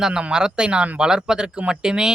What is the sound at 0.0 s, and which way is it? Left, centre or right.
Speech, right.